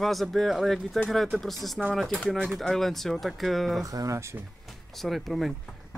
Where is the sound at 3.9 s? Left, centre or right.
Right.